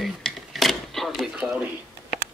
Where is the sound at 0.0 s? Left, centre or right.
Centre.